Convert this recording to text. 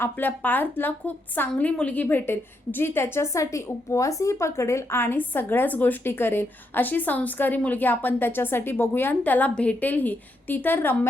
आपल्या पार्थला खूप चांगली मुलगी भेटेल, जी त्याच्यासाठी उपवासही पकडेल आणि सगळ्याच गोष्टी करेल. अशी संस्कारी मुलगी आपण त्याच्यासाठी बघूया आणि त्याला भेटेलही. ती तर रम्या.